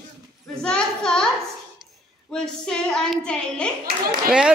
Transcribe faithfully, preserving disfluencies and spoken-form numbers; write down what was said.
Reserve first was Sue Ann Daly. Well.